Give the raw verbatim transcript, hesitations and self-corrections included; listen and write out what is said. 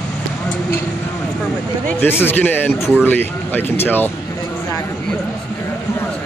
This is gonna end poorly, I can tell. Exactly.